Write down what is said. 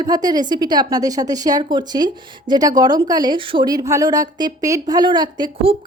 ভাতের রেসিপিটা আপনাদের সাথে শেয়ার করছি, যেটা গরমকালে শরীর ভালো রাখতে, পেট ভালো রাখতে খুব।